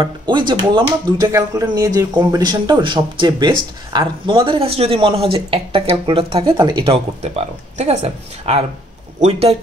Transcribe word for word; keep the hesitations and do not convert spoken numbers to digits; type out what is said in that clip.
But ওই যে বললাম না, দুইটা ক্যালকুলেটর নিয়ে যে কম্বিনেশনটা ওটা সবচেয়ে বেস্ট। আর তোমাদের কাছে যদি মনে হয় যে একটা ক্যালকুলেটর থাকে তাহলে এটাও করতে পারো, ঠিক আছে। আর ওইটা।